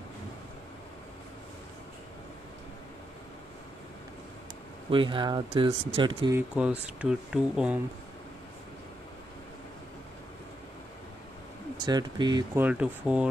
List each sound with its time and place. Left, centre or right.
4.9 s speech: centre
6.5 s speech: centre
11.8 s speech: centre
12.6 s speech: centre